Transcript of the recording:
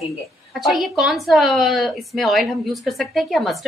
अच्छा, ये कौन सा इसमें ऑयल हम यूज कर सकते हैं? क्या मस्टर्ड?